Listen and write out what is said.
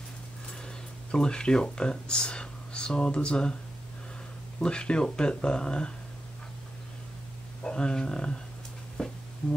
The lifty up bits. So there's a lifty up bit there.